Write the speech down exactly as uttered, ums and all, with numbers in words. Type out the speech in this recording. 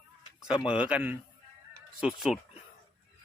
เสมอกัน สุดๆ